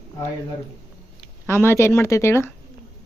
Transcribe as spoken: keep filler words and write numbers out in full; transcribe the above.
Hi ಎಲ್ಲರಿಗೂ. ಅಮ್ಮ ಏನು ಮಾಡ್ತೈತೆ ಹೇಳು.